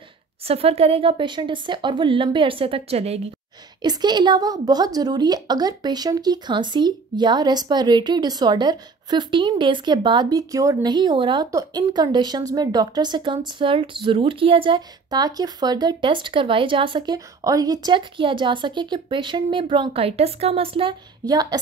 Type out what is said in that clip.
सफ़र करेगा पेशेंट इससे और वो लंबे अरसे तक चलेगी। इसके अलावा बहुत ज़रूरी है, अगर पेशेंट की खांसी या respiratory disorder 15 days के बाद भी क्योर नहीं हो रहा तो इन कंडीशंस में डॉक्टर से कंसल्ट ज़रूर किया जाए ताकि फर्दर टेस्ट करवाए जा सके और ये चेक किया जा सके कि पेशेंट में ब्रोंकाइटिस का मसला है या।